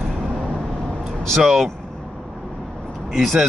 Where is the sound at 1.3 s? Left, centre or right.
Centre.